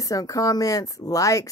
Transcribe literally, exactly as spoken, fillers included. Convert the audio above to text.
Some comments, likes.